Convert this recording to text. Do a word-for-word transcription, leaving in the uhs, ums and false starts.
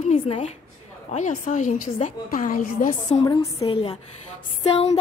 Né? Olha só, gente, os detalhes da sobrancelha. São